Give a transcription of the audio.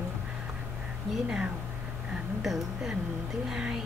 Như thế nào. Tương tự cái hình thứ hai.